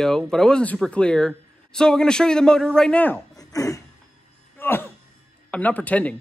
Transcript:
But I wasn't super clear. So we're gonna show you the motor right now. I'm not pretending.